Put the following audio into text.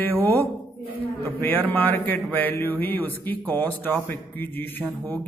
हो तो fair market value ही उसकी cost of acquisition होगी।